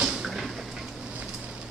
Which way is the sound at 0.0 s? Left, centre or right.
Centre.